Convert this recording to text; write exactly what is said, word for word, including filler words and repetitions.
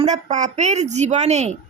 আমরা পাপের জীবনে।